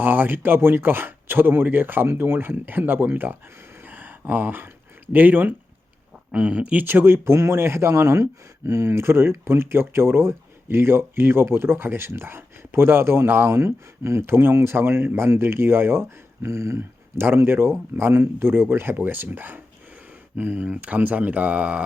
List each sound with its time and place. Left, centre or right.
0.0 s speech: right
3.8 s a sound: right
5.1 s speech: right
6.3 s speech: right
6.8 s speech: right
7.3 s speech: right
13.6 s speech: right
17.2 s speech: right